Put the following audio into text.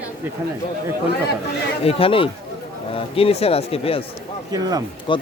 এখানে এই কলকাতা। এখানেই কিনেছেন আজকে পেঁয়াজ? কিনলাম। কত?